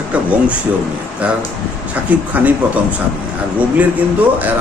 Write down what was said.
একটা বংশীয় মেয়ে, তার শাকিব খানই প্রথম স্বামী। আর বুবলির কিন্তু এর